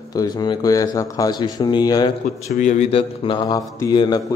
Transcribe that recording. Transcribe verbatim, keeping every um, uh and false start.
तो इसमें कोई ऐसा खास इशू नहीं आया कुछ भी अभी तक, ना हाफती है ना कुछ।